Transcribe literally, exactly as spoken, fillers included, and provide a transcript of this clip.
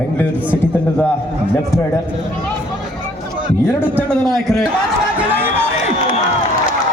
Bengaluru city ತಂಡದ left rider. ಎರಡು ತಂಡದ ನಾಯಕರೇ.